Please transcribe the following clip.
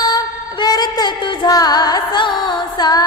व्यर्थ तुझा संसार.